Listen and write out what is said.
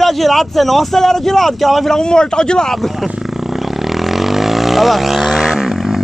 De lado, você não acelera de lado, que ela vai virar um mortal de lado. Olha lá.